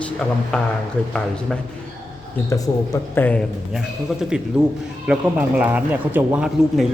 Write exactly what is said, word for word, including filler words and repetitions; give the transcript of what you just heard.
ลำปางเคยไปใช่ไหม เย็นตาโฟป้าแตนอย่างเงี้ยเขาก็จะติดรูป แล้วก็บางร้านเนี่ยเขาจะวาดรูปใน